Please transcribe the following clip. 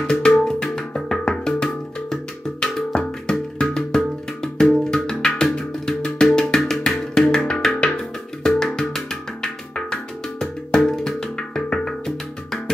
(no speech)